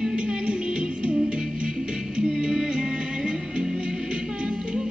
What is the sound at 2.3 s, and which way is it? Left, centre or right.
Music, right.